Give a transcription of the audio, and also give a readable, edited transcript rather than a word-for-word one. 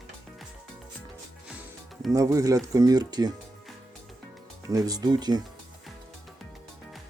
На вигляд комірки не вздуті.